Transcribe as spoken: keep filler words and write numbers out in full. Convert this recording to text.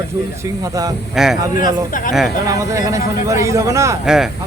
ঝুল, সিং মাথা, হ্যাঁ। নাভি ভালো। হ্যাঁ। কারণ আমাদের এখানে শনিবার ঈদ হবে না। হ্যাঁ।